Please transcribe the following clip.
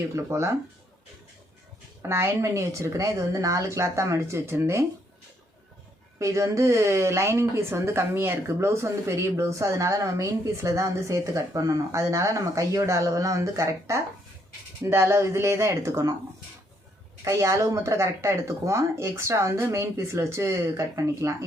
வீடியோக்குள்ளே போகலாம். இப்போ நான் அயன் பண்ணி வச்சுருக்கிறேன். இது வந்து 4 கிளாத்தாக மடித்து வச்சுருந்தேன். இப்போ இது வந்து லைனிங் பீஸ் வந்து கம்மியாக இருக்குது, ப்ளவுஸ் வந்து பெரிய ப்ளவுஸ், அதனால நம்ம மெயின் பீஸில் தான் வந்து சேர்த்து கட் பண்ணணும். அதனால நம்ம கையோட அளவெல்லாம் வந்து கரெக்டாக இந்த அளவு இதிலே தான் எடுத்துக்கணும். கை அளவு மாத்திரம் கரெக்டாக எடுத்துக்குவோம். எக்ஸ்ட்ரா வந்து மெயின் பீஸில் வச்சு கட் பண்ணிக்கலாம்.